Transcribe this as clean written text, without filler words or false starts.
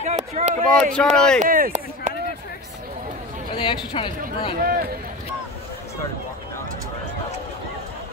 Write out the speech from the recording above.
Go, Charlie! Come on, Charlie! Trying to do tricks? Are they actually trying to run? Started walking out.